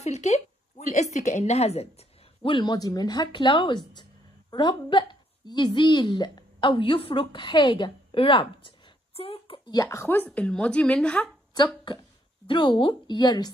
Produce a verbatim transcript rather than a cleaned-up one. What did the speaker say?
ال K وال S كأنها Z، والماضي منها closed. Rub يزيل أو يفرك حاجة، rubbed. Take يأخذ، الماضي منها took. Draw يرسم.